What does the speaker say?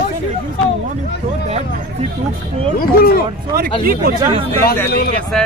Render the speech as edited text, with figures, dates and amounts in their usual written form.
Mitra that he took stone from Godson. কি করছেন?